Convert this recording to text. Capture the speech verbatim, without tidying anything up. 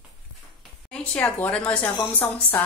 Gente, agora nós já vamos almoçar.